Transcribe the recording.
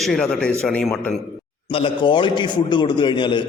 രക്ഷയില്ലാത്ത ടേസ്റ്റാണ് ഈ മട്ടൻ. നല്ല ക്വാളിറ്റി ഫുഡ് കൊടുത്തു കഴിഞ്ഞാൽ.